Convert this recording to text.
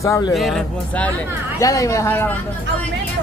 Irresponsable. Ya la iba a dejar abandono.